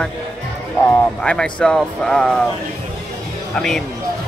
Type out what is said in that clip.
I myself, I mean,